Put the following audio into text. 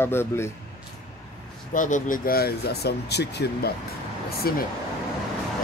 Probably, guys, that's some chicken back. You see me?